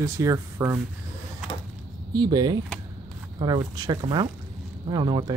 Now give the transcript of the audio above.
Here from eBay. Thought I would check them out. I don't know what they